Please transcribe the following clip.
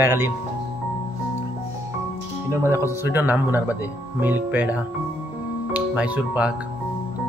খালি ইনোর মাঝে কত সুইটর নাম হুনার বাদে মিল্ক পেড়া, মাইসুর পাক।